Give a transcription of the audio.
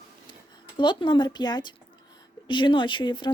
Лот номер 5 жіночої.